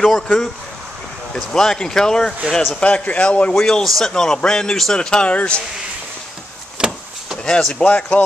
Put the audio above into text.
Two-door coupe. It's black in color. It has a factory alloy wheels sitting on a brand new set of tires. It has the black cloth.